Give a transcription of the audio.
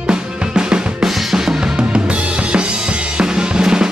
(no speech)